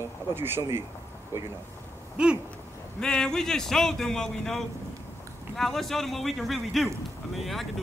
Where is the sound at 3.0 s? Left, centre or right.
Centre.